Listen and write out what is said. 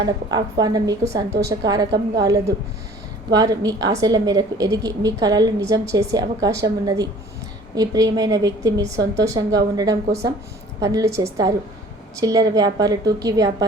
ఆహ్వానం మీకు సంతోషకారకం కాలదు. వారు మీ ఆశల మేరకు ఎదిగి మీ కలలు నిజం చేసే అవకాశం ఉన్నది. మీ ప్రియమైన వ్యక్తి మీరు సంతోషంగా ఉండడం కోసం పనులు చేస్తారు. చిల్లర వ్యాపారులు, టూకీ వ్యాపారులు.